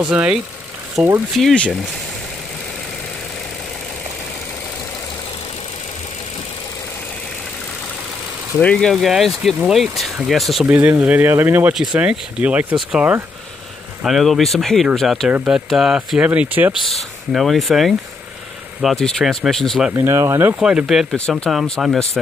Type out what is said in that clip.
2008 Ford Fusion. So there you go, guys. Getting late. I guess this will be the end of the video. Let me know what you think. Do you like this car? I know there'll be some haters out there, but if you have any tips, know anything about these transmissions, let me know. I know quite a bit, but sometimes I miss things.